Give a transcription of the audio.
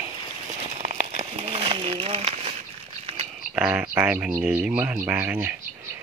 Ba em hình nhì với mới hình ba cả nhà.